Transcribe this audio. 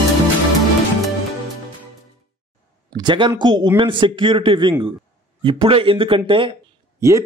జగన్కు women security wing ఇప్పుడే ఎందుకంటే?